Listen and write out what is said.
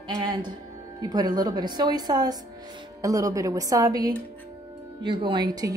And you put a little bit of soy sauce, a little bit of wasabi. You're going to